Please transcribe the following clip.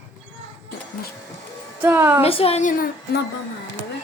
Так. Ми сьогодні на бананове.